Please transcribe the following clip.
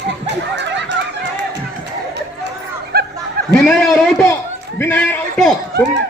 ವಿನಯ್ ಅವ್ರ out, Vinay out.